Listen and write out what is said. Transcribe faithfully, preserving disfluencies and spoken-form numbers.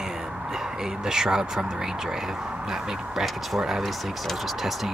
And a, the shroud from the Ranger. I have not made brackets for it, obviously, because I was just testing.